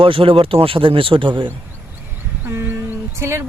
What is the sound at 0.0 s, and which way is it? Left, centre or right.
Speech, right.